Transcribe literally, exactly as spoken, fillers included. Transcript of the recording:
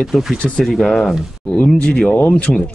또 비트 쓰리가 음질이 엄청 높아요.